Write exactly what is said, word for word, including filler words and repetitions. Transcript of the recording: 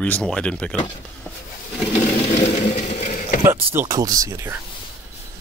Reason why I didn't pick it up. But still cool to see it here.